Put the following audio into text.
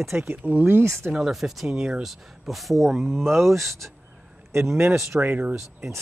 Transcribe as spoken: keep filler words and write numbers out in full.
Take at least another fifteen years before most administrators and